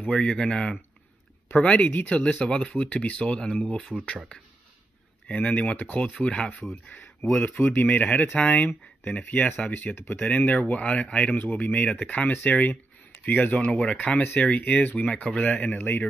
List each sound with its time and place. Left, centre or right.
0.1 s speech: centre
1.5 s speech: left
3.9 s speech: right
5.3 s speech: left
6.1 s speech: centre; by 8.0 s left
8.0 s speech: left